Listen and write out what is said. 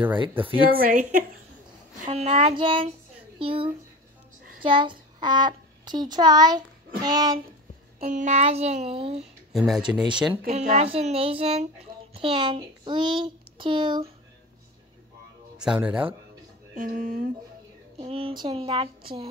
You're right. The feet. You're right. Imagine you just have to try and imagining. Imagination. Good job. Imagination can lead to Sound it out. In Introduction.